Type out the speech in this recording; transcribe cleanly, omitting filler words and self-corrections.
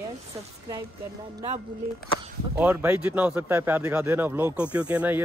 Subscribe करना ना भूले। और भाई जितना हो सकता है प्यार दिखा देना व्लॉग को, क्योंकि ना ये।